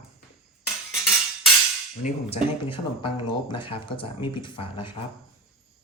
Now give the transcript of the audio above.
วันนี้ผมจะให้เป็นขนมปังโลฟนะครับ ก็จะไม่ปิดฝานะครับ